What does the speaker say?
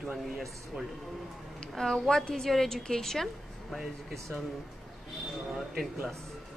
1 years old. What is your education? My education 10th class.